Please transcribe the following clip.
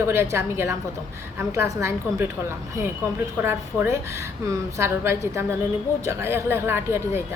করে আচ্ছা আমি গেলাম প্রথম, আমি ক্লাস 9 কমপ্লিট করলাম। হ্যাঁ, কমপ্লিট করার পরে স্যারের বাড়ি যেতাম জানো, বহুত জায়গায় একলা একলা আটি আটি যাইতাম।